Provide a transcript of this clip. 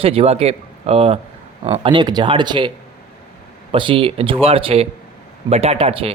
છે, જેવા કે અનેક ઝાડ છે, પછી જુવાર છે, બટાટા છે.